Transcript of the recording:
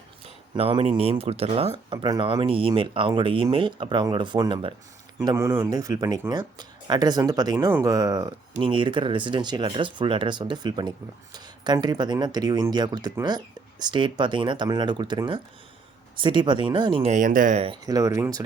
Nominee name கொடுத்துடலாம். அப்புறம் nominee email, அவங்களோட இமெயில், அப்புறம் அவங்களோட ஃபோன் நம்பர், இந்த மூணு வந்து ஃபில் பண்ணிக்கோங்க. அட்ரஸ் வந்து பார்த்திங்கன்னா நீங்கள் இருக்கிற residential address, full address வந்து ஃபில் பண்ணிக்கோங்க. கண்ட்ரி பார்த்திங்கன்னா தெரியும், இந்தியா கொடுத்துக்குங்க. ஸ்டேட் பார்த்தீங்கன்னா தமிழ்நாடு கொடுத்துருங்க. சிட்டி பார்த்தீங்கன்னா நீங்கள் எந்த இதில் வருவீங்கன்னு சொல்லி.